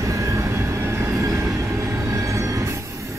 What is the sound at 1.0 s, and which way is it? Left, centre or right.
Train, right.